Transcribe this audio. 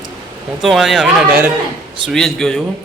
હું તો અહીંયા આવીને ડાયરેક્ટ સુઈ જ ગયો છું.